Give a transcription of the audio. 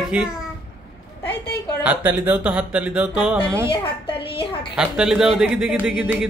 দেখি। তাই তাই করো। হাততালি দাও তো, হাততালি দাও তো আম্মু, হাততালি, হাততালি দাও, দেখি দেখি দেখি দেখি।